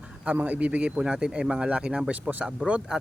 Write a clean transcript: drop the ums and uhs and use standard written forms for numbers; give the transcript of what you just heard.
Ang mga ibibigay po natin ay mga lucky numbers po sa abroad at